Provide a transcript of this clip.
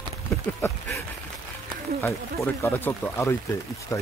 はい、これからちょっと歩いていきたい。